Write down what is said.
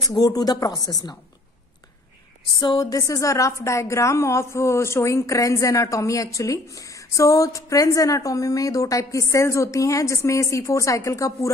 Go to the process now. So this is a rough diagram of showing Kranz anatomy actually. So Kranz anatomy में दो type की sales होती हैं जिसमें C4 cycle का पूरा।